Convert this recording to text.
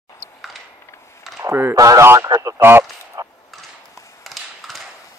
Bird. Bird on, Chris up top.